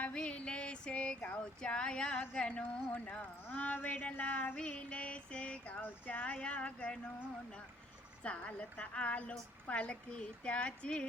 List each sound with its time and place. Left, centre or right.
0.0 s music: centre
1.4 s a woman's voice: centre
8.2 s a woman's voice: centre